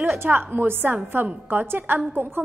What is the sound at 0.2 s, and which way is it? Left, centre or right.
A woman's voice, right.